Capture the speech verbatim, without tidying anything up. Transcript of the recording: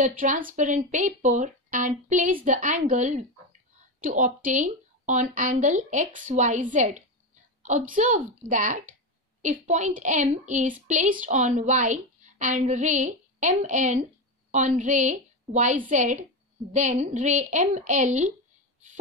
The transparent paper and place the angle to obtain on angle X Y Z. Observe that if point M is placed on Y and ray M N on ray Y Z, then ray M L.